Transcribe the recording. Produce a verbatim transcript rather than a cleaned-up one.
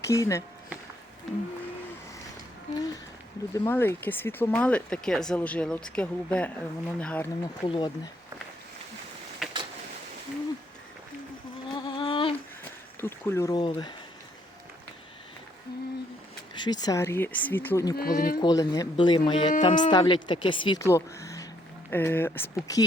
Спокійне. Люди мали, яке світло мали, таке заложили. От таке голубе, е, воно не гарне, воно холодне. Тут кольорове. В Швейцарії світло ніколи ніколи не блимає. Там ставлять таке світло е, спокійне.